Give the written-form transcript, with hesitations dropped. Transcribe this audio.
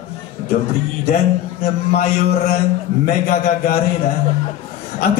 Dobrý den, majore Mega Gagarine. A